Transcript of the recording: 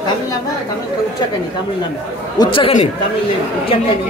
Tamil name Tamil Uchchakanni, Tamil name. Uchchakanni. Tamil name Uchchakanni.